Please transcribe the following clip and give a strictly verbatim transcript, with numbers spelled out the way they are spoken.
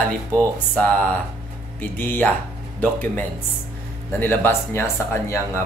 Po sa P D E A documents na nilabas niya sa kanyang